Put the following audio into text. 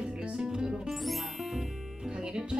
들을 수 있도록 제가 강의를.